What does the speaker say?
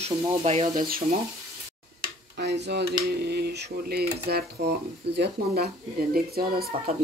شما، به یاد از شما. عزیزا، شوله زرد خو زیاد مانده، دیگ زیاد است، فقط.